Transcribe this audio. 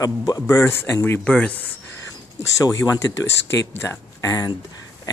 birth and rebirth. So he wanted to escape that, and.